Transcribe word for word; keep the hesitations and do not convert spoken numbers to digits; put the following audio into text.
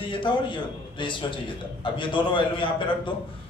चाहिए था और ये रेशियो चाहिए था। अब ये दोनों वैल्यू यहाँ पे रख दो।